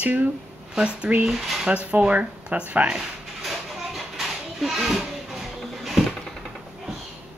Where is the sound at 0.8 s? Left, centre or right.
Right.